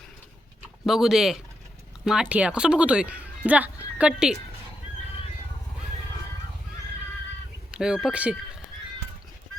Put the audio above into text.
बघू दे माठिया कसं बघतोय. जा कट्टी. पक्षी.